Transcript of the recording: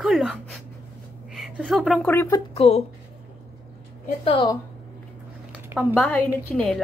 Ko lang. Sa sobrang kuripot ko. Ito. Pambahay na tsinelas.